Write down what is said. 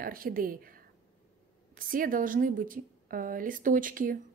Орхидеи. Все должны быть листочки.